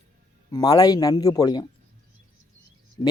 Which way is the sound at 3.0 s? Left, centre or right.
Centre.